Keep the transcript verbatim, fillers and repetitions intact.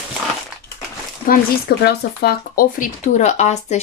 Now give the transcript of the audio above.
V-am zis că vreau să fac o friptură astăzi.